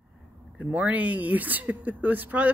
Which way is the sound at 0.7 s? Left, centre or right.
Right.